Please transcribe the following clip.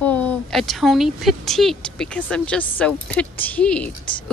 A Tony Petite, because I'm just so petite.